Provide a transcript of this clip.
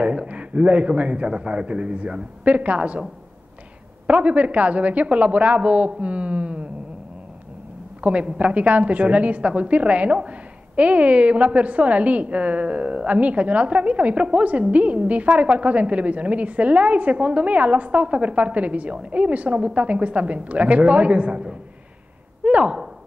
Lei come ha iniziato a fare televisione? Per caso, proprio per caso, perché io collaboravo come praticante giornalista col Tirreno e una persona lì, amica di un'altra amica, mi propose di fare qualcosa in televisione. Mi disse: lei secondo me ha la stoffa per fare televisione. E io mi sono buttata in questa avventura. Non ci avevi mai pensato? No.